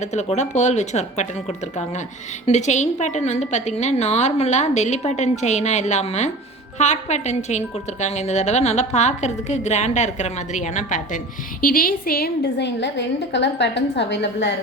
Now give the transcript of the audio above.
இடத்துல கூட பேர்ல் வச்சு ஒர்க் பேட்டர்ன் கொடுத்துருக்காங்க. இந்த செயின் பேட்டர்ன் வந்து பார்த்திங்கன்னா நார்மலாக டெல்லி பேட்டர்ன் செயினாக இல்லாமல் heart pattern chain கொடுத்துருக்காங்க. இந்த தடவை நல்லா பார்க்குறதுக்கு கிராண்டாக இருக்கிற மாதிரியான பேட்டர்ன். இதே சேம் டிசைனில் ரெண்டு கலர் பேட்டர்ன்ஸ் அவைலபிளாக.